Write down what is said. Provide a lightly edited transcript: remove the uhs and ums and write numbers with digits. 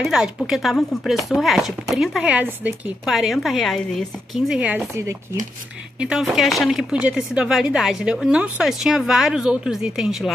Validade, porque estavam com preço surreal, tipo R$ 30 esse daqui, R$ 40 esse, R$ 15 esse daqui. Então eu fiquei achando que podia ter sido a validade, entendeu? Não só isso, tinha vários outros itens lá.